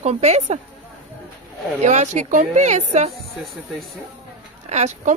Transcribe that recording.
Compensa? É, eu acho que compensa. 65. Acho que compensa.